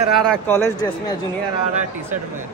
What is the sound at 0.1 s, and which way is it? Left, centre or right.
Speech, centre.